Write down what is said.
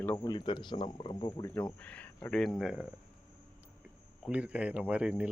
நிலவொளி தரிசனம் ரொம்ப பிடிக்கும். அப்படியே குளிர் காயிற மாதிரி.